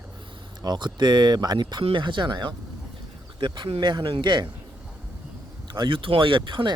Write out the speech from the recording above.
그때 많이 판매하잖아요. 그때 판매하는 게 유통하기가 편해.